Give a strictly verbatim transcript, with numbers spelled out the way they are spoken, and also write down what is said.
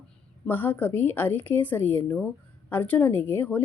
ಮಹಾಕವಿ ಅರಿಕೇಸರಿಯನ್ನು ಅರ್ಜುನನಿಗೆ.